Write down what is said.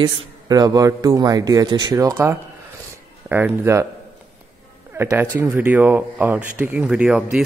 This rubber to my DHA Shiroka, and the attaching video or sticking video of this